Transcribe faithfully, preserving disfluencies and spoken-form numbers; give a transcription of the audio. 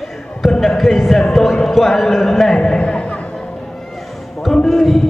Con đã gây ra tội quá lớn này. Con ơi.